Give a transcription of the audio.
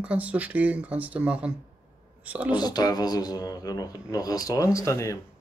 Kannst du stehen, kannst du machen. Ist alles Also okay. teilweise so noch Restaurants daneben.